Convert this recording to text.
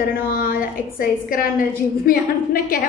කරනවා, එක්සර්සයිස් කරන්න, ජිම් යන්න, කෑම.